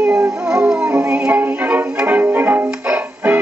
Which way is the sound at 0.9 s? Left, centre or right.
Right.